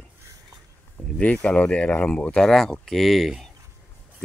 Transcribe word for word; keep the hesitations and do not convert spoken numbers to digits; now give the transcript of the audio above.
Jadi kalau daerah Lombok Utara oke.